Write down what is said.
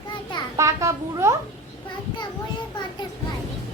পাকা বুড়ো। পাকা বুড়ো কথা কয়।